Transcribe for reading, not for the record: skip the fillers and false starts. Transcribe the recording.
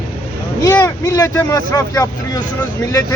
Niye millete masraf yaptırıyorsunuz? Millete